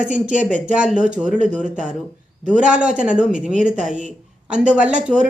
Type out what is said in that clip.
నివసించే బెజ్జాల్లో చోరులు దూరుతారు. దూరాలోచనలు మితిమీరుతాయి. అందువల్ల చోరులు.